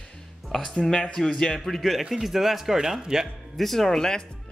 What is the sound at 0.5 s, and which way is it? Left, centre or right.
Speech, centre.